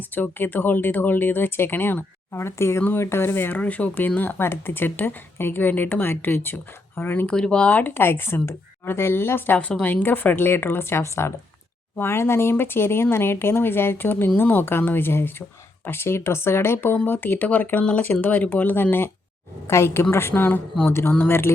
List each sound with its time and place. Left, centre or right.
0.1 s speech: left
7.3 s speech: centre; by 21.5 s left